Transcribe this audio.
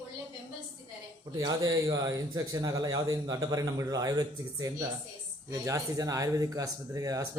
ಒಳ್ಳೆ ಬೆಂಬಲಿಸ್ತಿದ್ದಾರೆ. ಒಟ್ಟು ಯಾವುದೇ ಈಗ ಇನ್ಫೆಕ್ಷನ್ ಆಗಲ್ಲ, ಯಾವುದೇ ಒಂದು ಅಡ್ಡ ಪರಿಣಾಮ ಬೀಳಲ್ಲ ಆಯುರ್ವೇದ ಚಿಕಿತ್ಸೆಯಿಂದ. ಈಗ ಜಾಸ್ತಿ ಜನ ಆಯುರ್ವೇದಿಕ್ ಆಸ್ಪತ್ರೆಗೆ.